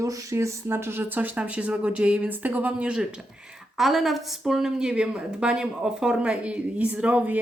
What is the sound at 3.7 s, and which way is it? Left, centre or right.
A woman's voice, centre.